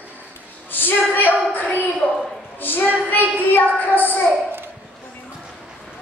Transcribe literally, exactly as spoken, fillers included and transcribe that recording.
Je vais au crime, je vais для краси.